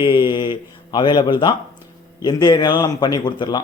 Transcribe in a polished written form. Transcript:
Available தான். எந்த ஏரியாலும் நம்ம பண்ணி கொடுத்துடலாம்.